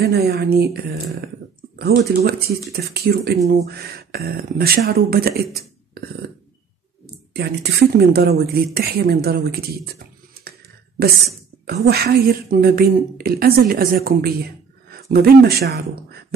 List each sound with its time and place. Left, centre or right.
0.0 s speech: right
7.3 s speech: right
11.0 s speech: right